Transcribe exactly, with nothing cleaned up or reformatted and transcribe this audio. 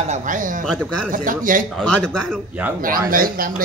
Là phải ba chục cái là hết đất gì? Ba chục cái luôn. Giỡn hoài. Làm đi, làm đi.